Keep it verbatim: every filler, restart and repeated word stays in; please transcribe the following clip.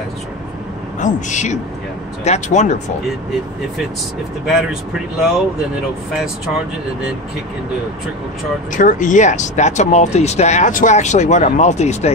Charge. Oh shoot. Yeah. So that's wonderful. It, it if it's if the battery's pretty low, then it'll fast charge it and then kick into a trickle charger. Yes, that's a multi-stage. That's actually what a multi-stage.